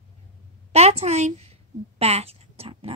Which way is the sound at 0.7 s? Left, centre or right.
Right.